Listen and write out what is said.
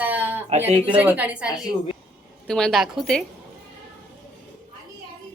मी आता आता इकडे दुसऱ्या ठिकाणी चालली. तुम्हाला दाखवते.